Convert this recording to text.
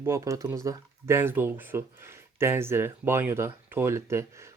Bu aparatımızda deniz dolgusu, denizlere, banyoda, tuvalette.